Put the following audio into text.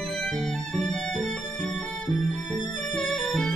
(no speech)